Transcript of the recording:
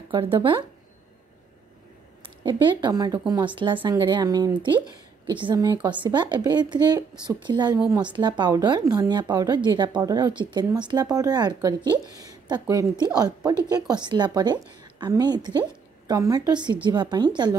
କରିଦେବା। ଏବେ ଟମାଟୋକୁ ମସଲା ସାଙ୍ଗରେ ଆମେ ଏମିତି କିଛି ସମୟ କଷିବା। ଏବେ ଏଥିରେ ଶୁଖିଲା ମସଲା ପାଉଡ଼ର, ଧନିଆ ପାଉଡ଼ର, ଜିରା ପାଉଡ଼ର ଆଉ ଚିକେନ୍ ମସଲା ପାଉଡ଼ର ଆଡ଼୍ କରିକି ତାକୁ ଏମିତି ଅଳ୍ପ ଟିକେ କଷିଲା ପରେ ଆମେ ଏଥିରେ ଟମାଟୋ ସିଝିବା ପାଇଁ ଚାଲୁ।